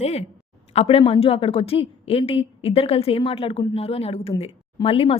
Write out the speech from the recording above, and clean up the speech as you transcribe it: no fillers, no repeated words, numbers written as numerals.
అప్పుడే మంజు అక్కడికొచ్చి ఏంటి ఇద్దరు కలిసి ఏం మాట్లాడుకుంటున్నారు అని అడుగుతుంది. మళ్ళీ మా